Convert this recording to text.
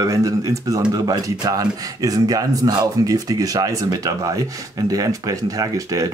Verwendet und insbesondere bei Titan ist ein ganzen Haufen giftige Scheiße mit dabei, wenn der entsprechend hergestellt